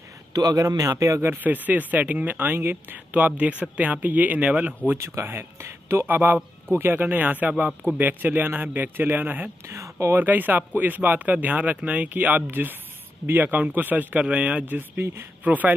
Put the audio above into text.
तो अगर हम यहाँ पे अगर फिर से इस सेटिंग में आएंगे तो आप देख सकते हैं यहाँ पे ये इनेबल हो चुका है। तो अब आपको क्या करना है, यहाँ से अब आपको बैक चले आना है, बैक चले आना है। और गाइस आपको इस बात का ध्यान रखना है कि आप जिस भी अकाउंट को सर्च कर रहे हैं, जिस भी प्रोफाइल।